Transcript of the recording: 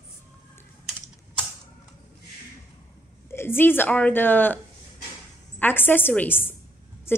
These are the accessories. The